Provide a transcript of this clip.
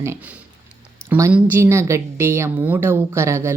ಮಂಜಿನ ಗಡ್ಡೆಯ ಮೋಡವು ಕರಗಲು.